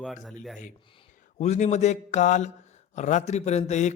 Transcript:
वाढ झालेली आहे. उजनीमध्ये काल रात्रीपर्यंत एक.